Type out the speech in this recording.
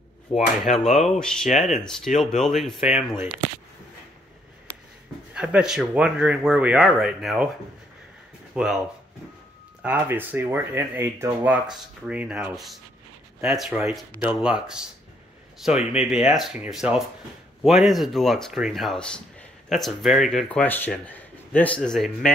Why, hello, shed and steel building family. I bet you're wondering where we are right now. Well, obviously we're in a deluxe greenhouse. That's right, deluxe. So you may be asking yourself, what is a deluxe greenhouse? That's a very good question. This is a